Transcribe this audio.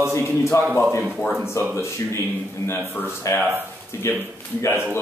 Kelsey, can you talk about the importance of the shooting in that first half to give you guys a little